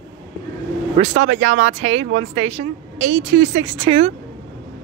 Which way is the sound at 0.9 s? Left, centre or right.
Right.